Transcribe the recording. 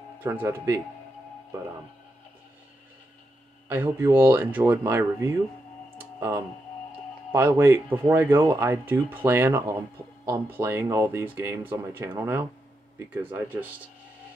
Turns out to be. But I hope you all enjoyed my review. By the way, before I go, I do plan on playing all these games on my channel now, because I just...